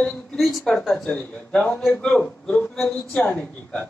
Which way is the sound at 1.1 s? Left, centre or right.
Centre.